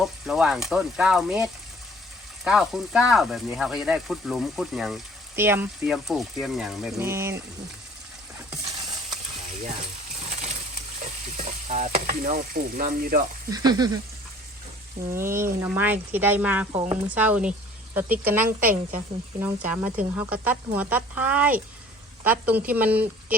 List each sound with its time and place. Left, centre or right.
0.0 s speech: centre
9.5 s speech: right
10.2 s a sound: right
11.0 s stir: right
13.5 s speech: centre
15.1 s speech: centre
16.7 s speech: centre
17.1 s speech: centre